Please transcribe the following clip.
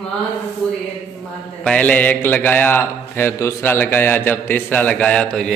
पहले एक लगाया, फिर दूसरा लगाया, जब तीसरा लगाया तो ये।